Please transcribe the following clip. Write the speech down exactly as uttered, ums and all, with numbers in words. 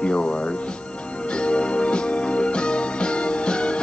Yours.